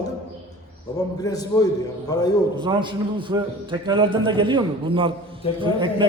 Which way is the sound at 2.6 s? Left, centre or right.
Centre.